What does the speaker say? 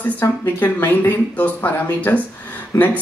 System, we can maintain those parameters. Next.